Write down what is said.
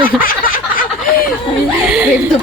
Crypto.